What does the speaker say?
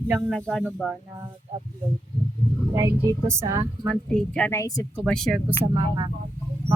Lang nag-ano ba, nag-upload. Dahil dito sa mantika, naisip ko ba share ko sa mga.